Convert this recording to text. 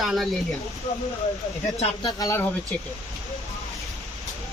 China Lilian, এটা চারটা colour হবে চেকে।